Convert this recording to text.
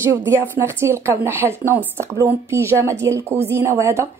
يجيو ضيافنا أختي يلقاونا حالتنا ونستقبلوهم بيجامه ديال الكوزينة وهذا.